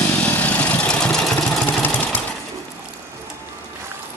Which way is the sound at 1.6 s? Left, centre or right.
Left.